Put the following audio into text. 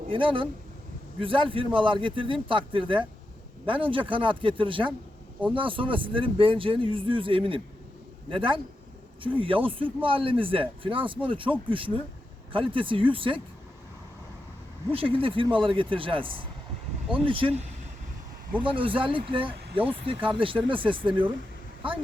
İnanın güzel firmalar getirdiğim takdirde ben önce kanaat getireceğim. Ondan sonra sizlerin beğeneceğini %100 eminim. Neden? Çünkü Yavuztürk mahallemize finansmanı çok güçlü, kalitesi yüksek. Bu şekilde firmaları getireceğiz. Onun için buradan özellikle Yavuz Türk kardeşlerime sesleniyorum. Hangi